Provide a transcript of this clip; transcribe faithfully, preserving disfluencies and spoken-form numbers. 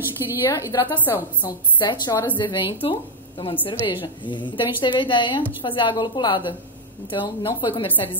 Gente queria hidratação. São sete horas de evento tomando cerveja. Uhum. Então a gente teve a ideia de fazer água lupulada. Então não foi comercializada.